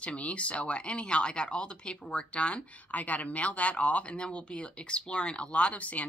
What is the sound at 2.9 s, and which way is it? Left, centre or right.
Speech, left.